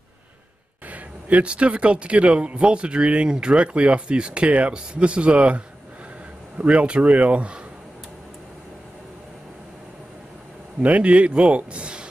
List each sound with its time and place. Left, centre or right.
0.8 s speech: right
6.6 s speech: right
10.8 s speech: right